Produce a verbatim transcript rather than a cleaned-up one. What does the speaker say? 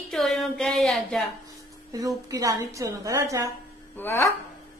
चोरों का राजा, रूप की रानी चोरों का राजा, वाह।